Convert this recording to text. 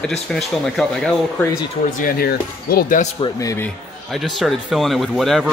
I just finished filling my cup. I got a little crazy towards the end here, a little desperate maybe. I just started filling it with whatever